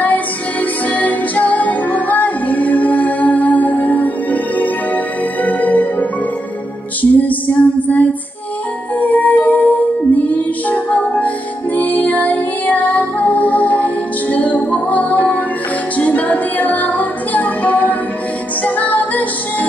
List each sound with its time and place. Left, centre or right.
0.8 s music: left